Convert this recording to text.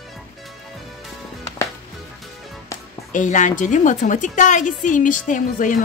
Eğlenceli matematik dergisiymiş Temmuz ayının.